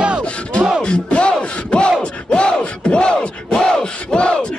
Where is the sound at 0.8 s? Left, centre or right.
Left.